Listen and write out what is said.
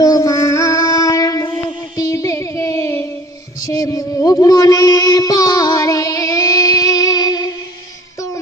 তোমার মুখটি দেখে সে মুখ মনে পড়ে।